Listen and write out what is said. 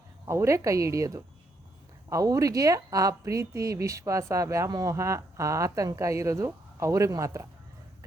ಅವರೇ ಕೈ ಹಿಡಿಯೋದು. ಅವರಿಗೆ ಆ ಪ್ರೀತಿ, ವಿಶ್ವಾಸ, ವ್ಯಾಮೋಹ, ಆ ಆತಂಕ ಇರೋದು ಅವ್ರಿಗೆ ಮಾತ್ರ.